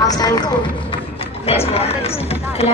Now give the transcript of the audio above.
Aus deinem Crew. Mesmerized.